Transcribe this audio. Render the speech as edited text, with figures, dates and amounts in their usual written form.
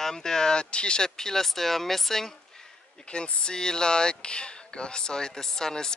The T-shaped pillars, they are missing. You can see like, oh, sorry, the sun is